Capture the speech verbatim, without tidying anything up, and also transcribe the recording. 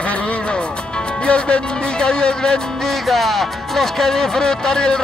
Querido. Dios bendiga, Dios bendiga los que disfrutan el